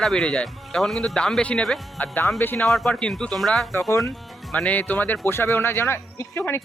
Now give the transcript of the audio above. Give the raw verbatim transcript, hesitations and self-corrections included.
বেড়ে যায়, তখন কিন্তু দাম বেশি নেবে। আর দাম বেশি নেওয়ার পর কিন্তু তোমরা তখন মানে তোমাদের পোষাবেও না, যেন একটুখানি।